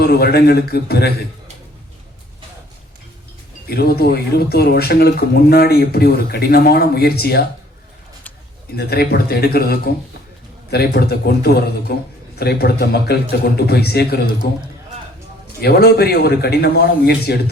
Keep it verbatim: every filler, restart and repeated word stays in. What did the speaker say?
ஒரு வருடங்களுக்கு பிறகு, இருபத்தோ இருபத்தோரு வருஷங்களுக்கு முன்னாடி எப்படி ஒரு கடினமான முயற்சியாக இந்த திரைப்படத்தை எடுக்கிறதுக்கும், திரைப்படத்தை கொண்டு வர்றதுக்கும், திரைப்படத்தை மக்கள்கிட்ட கொண்டு போய் சேர்க்கறதுக்கும் எவ்வளோ பெரிய ஒரு கடினமான முயற்சி எடுத்து.